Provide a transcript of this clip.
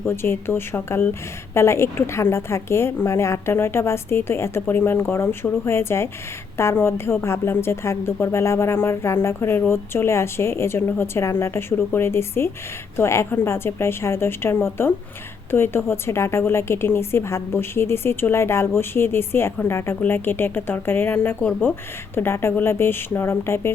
যেহেতু সকালবেলা একটু ঠান্ডা থাকে, মানে 8টা 9টা বাজতেই তো এত পরিমাণ গরম শুরু হয়ে যায়। তার মধ্যেও ভাবলাম যে থাক, দুপুরবেলা আবার আমার রান্নাঘরে রোদ চলে আসে, এজন্য হচ্ছে রান্নাটা শুরু করে দিছি। তো এখন বাজে প্রায় 10:30টার মতো। তো এই তো হচ্ছে ডাটাগুলা কেটে নিছি, ভাত বসিয়ে দিছি, চুলায় ডাল বসিয়ে দিছি। এখন ডাটাগুলা কেটে একটা তরকারি রান্না করব। তো ডাটাগুলা বেশ নরম টাইপের।